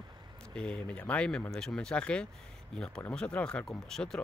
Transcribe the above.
Me llamáis, me mandáis un mensaje y nos ponemos a trabajar con vosotros.